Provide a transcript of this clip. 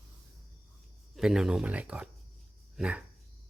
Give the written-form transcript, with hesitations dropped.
เป็นแนวโน้มอะไรก่อนนะ